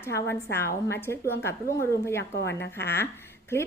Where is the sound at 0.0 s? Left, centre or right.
Centre.